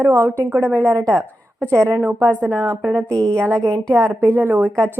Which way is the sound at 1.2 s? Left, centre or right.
Centre.